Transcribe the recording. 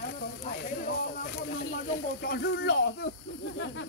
Mas zoo nkaus cov hlwb los xwb.